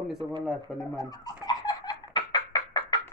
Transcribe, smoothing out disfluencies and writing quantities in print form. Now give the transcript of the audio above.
Come deh so come laugh pon di man.